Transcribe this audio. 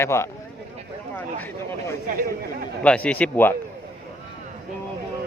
พ่อ140บวก